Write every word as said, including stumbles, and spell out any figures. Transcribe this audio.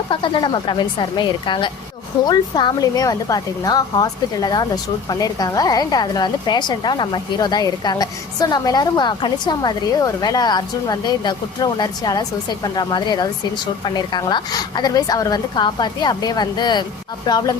பக்கத்தில் நம்ம பிரவீன் சாருமே இருக்காங்க. ஹோல் ஃபேமிலியுமே வந்து பார்த்தீங்கன்னா ஹாஸ்பிட்டலில் தான் அந்த ஷூட் பண்ணியிருக்காங்க. அண்ட் அதில் வந்து பேஷண்ட்டாக நம்ம ஹீரோ தான் இருக்காங்க. ஸோ நம்ம எல்லாரும் கணிச்ச மாதிரியே ஒரு வேளை அர்ஜுன் வந்து இந்த குற்ற உணர்ச்சியால் சூசைட் பண்ணுற மாதிரி ஏதாவது சீன் ஷூட் பண்ணியிருக்காங்களா, அதர்வைஸ் அவர் வந்து காப்பாற்றி அப்படியே வந்து ப்ராப்ளம்.